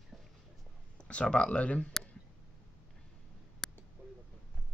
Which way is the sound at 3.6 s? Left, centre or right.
Centre.